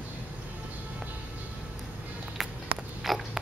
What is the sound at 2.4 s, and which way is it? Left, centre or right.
Walk, centre.